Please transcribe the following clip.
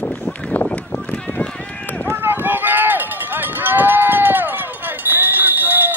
Turn up over! Yeah!